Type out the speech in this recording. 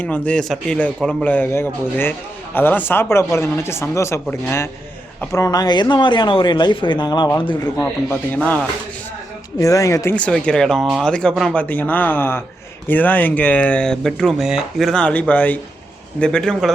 வந்து சட்டியில் குழம்புல வேக போகுது. அதெல்லாம் சாப்பிட போகிறத நினச்சி சந்தோஷப்படுங்க. அப்புறம் நாங்கள் எந்த மாதிரியான ஒரு லைஃப் நாங்கள்லாம் வாழ்ந்துக்கிட்டு இருக்கோம் அப்படின்னு பார்த்தீங்கன்னா, இதுதான் எங்கள் திங்ஸ் வைக்கிற இடம். அதுக்கப்புறம் பார்த்தீங்கன்னா இதுதான் எங்கள் பெட்ரூமு. இவர் தான் அலிபாய். இந்த பெட்ரூம்குள்ளே.